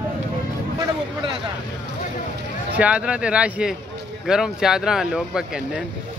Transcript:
چادراں تے رش ہے، گرم چادراں لوگ پہ کہنے۔